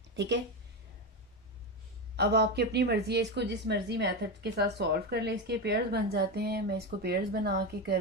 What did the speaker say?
ठीक है, अब आपकी अपनी मर्जी है, इसको जिस मर्जी मेथड के साथ सॉल्व कर ले, इसके पेयर्स बन जाते हैं। मैं इसको पेयर्स बना के कर।